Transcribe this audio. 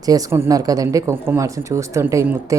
చేసుకుంటున్నారు కదండి. కుంకుమార్చన చూస్తుంటే ఈ ముత్తే.